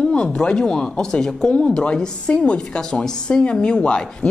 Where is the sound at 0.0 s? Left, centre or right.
Centre.